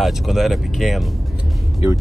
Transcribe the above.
Quando eu era pequeno, eu